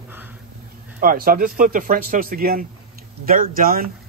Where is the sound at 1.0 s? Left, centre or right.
Right.